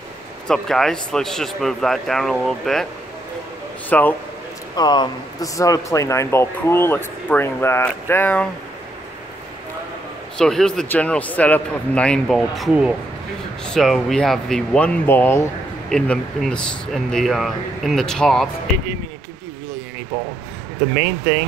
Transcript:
What's up, guys? Let's just move that down a little bit. So this is how to play 9-ball pool. Let's bring that down. So here's the general setup of 9-ball pool. So we have the one ball in the top. I mean, it could be really any ball. The main thing